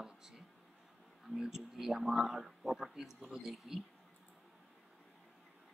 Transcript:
হচ্ছে। আমি যদি আমার প্রপার্টিজগুলো দেখি।